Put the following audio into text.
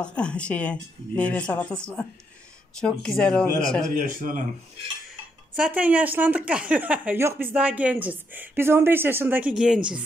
Şeye, meyve salatasına. Çok güzel olmuş. Beraber yaşlanalım. Zaten yaşlandık galiba. Yok, biz daha genciz. Biz 15 yaşındaki genciz.